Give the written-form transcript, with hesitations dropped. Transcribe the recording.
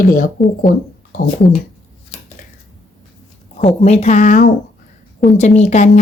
เหลือผู้คนของคุณ หกไม้เท้า คุณจะมีการ